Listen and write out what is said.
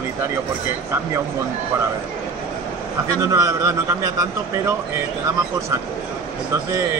Solitario porque cambia un montón. Bueno, a ver, haciéndonos la verdad, no cambia tanto, pero te da más por saco. Entonces.